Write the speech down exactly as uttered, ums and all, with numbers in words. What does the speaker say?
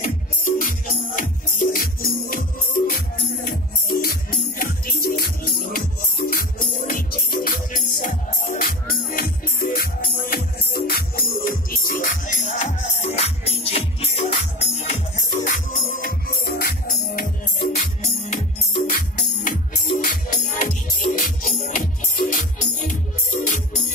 (no speech)